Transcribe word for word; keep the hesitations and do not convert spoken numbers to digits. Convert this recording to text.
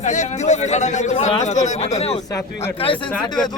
एक दिवस खडा नाही, वाघ दिसला नाही कुठं. आणि काय सेन्सिटिव्ह आहे?